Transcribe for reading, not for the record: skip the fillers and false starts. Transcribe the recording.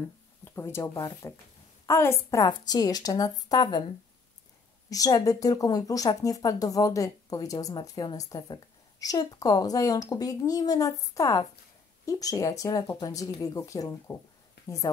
Odpowiedział Bartek. Ale sprawdźcie jeszcze nad stawem. Żeby tylko mój pluszak nie wpadł do wody, powiedział zmartwiony Stefek. Szybko, zajączku, biegnijmy nad staw. I przyjaciele popędzili w jego kierunku. Nie